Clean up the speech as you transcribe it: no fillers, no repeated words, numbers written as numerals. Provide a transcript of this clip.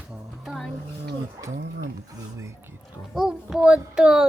Танки. А, танк великий то. У.